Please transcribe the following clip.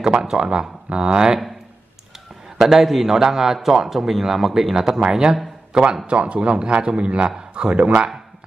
Các bạn chọn vào. Đấy. Tại đây thì nó đang chọn cho mình là mặc định là tắt máy nhé. Các bạn chọn xuống dòng thứ hai cho mình là khởi động lại.